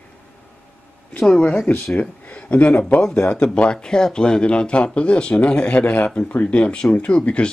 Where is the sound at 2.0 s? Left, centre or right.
Left.